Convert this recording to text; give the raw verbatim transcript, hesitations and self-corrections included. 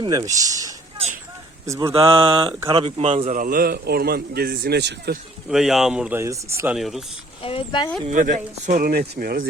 Demiş. Biz burada Karabük manzaralı orman gezisine çıktık ve yağmurdayız, ıslanıyoruz. Evet, ben hep Ve de buradayım. sorun etmiyoruz.